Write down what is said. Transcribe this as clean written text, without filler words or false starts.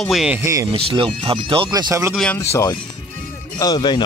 We're here, Mr. Little Puppy Dog. Let's have a look at the underside. Oh, very nice.